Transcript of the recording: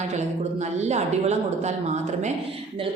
ഇളക്കി കൊടുത്ത് നല്ല അടിവളം കൊടുത്താൽ മാത്രമേ.